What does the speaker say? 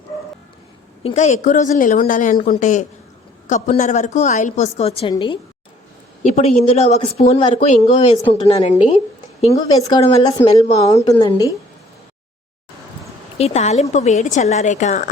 ఇంకా ఎక్కువ రోజులు నిలవ ఉండాలి అనుకుంటే కప్పున్నర వరకు ఆయిల్ పోసుకోవచ్చండి. ఇప్పుడు ఇందులో ఒక స్పూన్ వరకు ఇంగువ వేసుకుంటున్నానండి. ఇంగువ వేసుకోవడం వల్ల స్మెల్ బాగుంటుందండి. ఈ తాలింపు వేడి చల్లారాక.